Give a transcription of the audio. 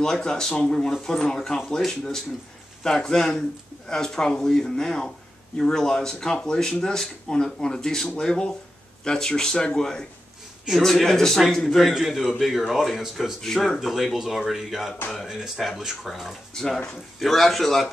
Like that song, we want to put it on a compilation disc. And back then, as probably even now, you realize a compilation disc on a decent label, that's your segue. Sure, yeah, it brings you into a bigger audience because the label's already got an established crowd. Exactly. They were actually a lot.